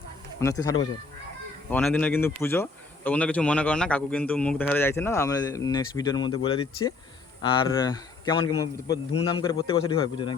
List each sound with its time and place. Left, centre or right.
0.3 s a man's voice: centre